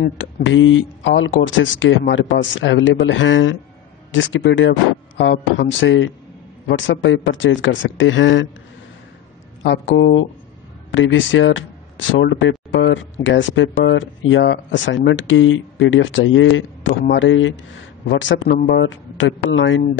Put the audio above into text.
भी all courses के हमारे पास अवेलेबल हैं, जिसकी PDF आप हमसे व्हाट्सएप पर परचेज कर सकते हैं। आपको previous year solved paper, guess paper या असाइनमेंट की PDF चाहिए तो हमारे व्हाट्सएप नंबर 999।